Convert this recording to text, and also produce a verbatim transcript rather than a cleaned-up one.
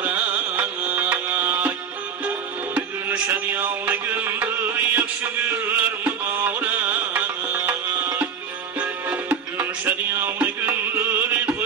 Bugün şadiyane gündür, yaxşı günler mübarek. Bugün şadiyane gündür.